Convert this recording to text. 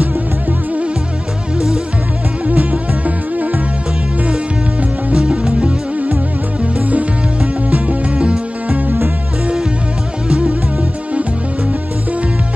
(no speech)